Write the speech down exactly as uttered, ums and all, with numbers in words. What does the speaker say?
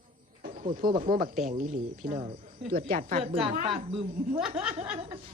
โพดโพบักโม่บักแตงอีหลีพี่น้องจวดจัดฟาดบึ้ม จาดฟาดบึ้ม